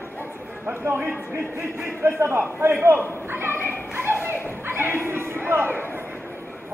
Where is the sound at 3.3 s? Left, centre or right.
Right.